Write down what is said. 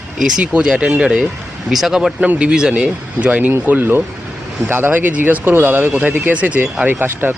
AC coach অ্যাটেন্ডারে Visakhapatnam ডিভিশনে joining করলো। দাদাভাইকে জিজ্ঞেস করবো দাদাভাই কোথায় থেকে এসেছে আর এই কাজটা।